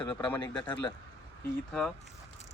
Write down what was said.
सगळं प्रमाण एकदा ठरलं की इथं.